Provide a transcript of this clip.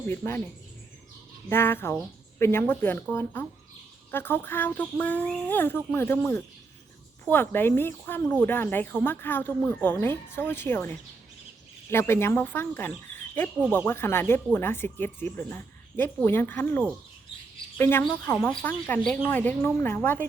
วิดมาเนี่ย ด่าเขาเป็นหยังบ่เตือนก่อนเอ้า ก็เขาข่าวทุกมือทุกมือทุกมือ พวกใดมีความรู้ด้านใดเขามาข่าวทุกมือออกในโซเชียลเนี่ย แล้วเป็นหยังบ่ฟังกันยายปูบอกว่าขนาดยายปูนะสิ70แล้วนะยายปูยังทันโลก เป็นหยังบ่เขามาฟังกันเด็กน้อยเด็กหนุ่มนะว่าแต่